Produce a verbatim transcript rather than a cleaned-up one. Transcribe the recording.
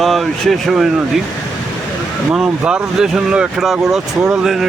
విశేషమైనది. మనం భారతదేశంలో ఎక్కడా కూడా చూడలేని.